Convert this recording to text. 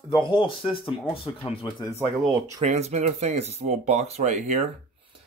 The whole system also comes with it. It's like a little transmitter thing. It's this little box right here.